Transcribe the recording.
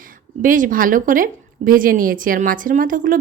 বেশ ভালো করে ভেজে নিয়েছি। আর মাছের মাথাগুলো।